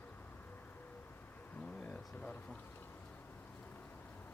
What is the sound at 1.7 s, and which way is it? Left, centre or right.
Pigeon, centre.